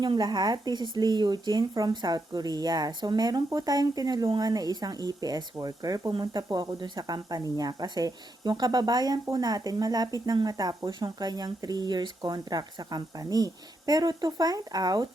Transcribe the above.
Inyong lahat, this is Lee Eugene from South Korea. So, meron po tayong tinulungan na isang EPS worker. Pumunta po ako dun sa company niya kasi yung kababayan po natin malapit nang matapos yung kanyang 3 years contract sa company. Pero to find out,